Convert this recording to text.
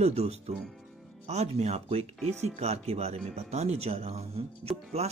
Hello दोस्तों, आज मैं आपको एक ऐसी कार के बारे में बताने जा रहा हूं जो।